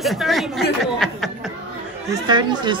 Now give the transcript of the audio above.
30 people. It's 30. It's